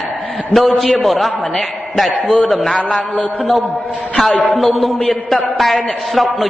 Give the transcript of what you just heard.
ដូចជាបុរសម្នាក់ដែលធ្វើដំណើរឡើងលើភ្នំ ហើយភ្នំនោះមានទឹក តែអ្នកស្រុកនៅ